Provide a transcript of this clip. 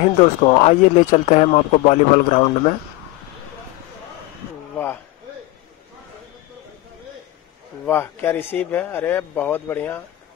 हिंद दोस्तों, आइए ले चलते हैं हम आपको वॉलीबॉल ग्राउंड में। वाह वाह, क्या रिसीव है, अरे बहुत बढ़िया।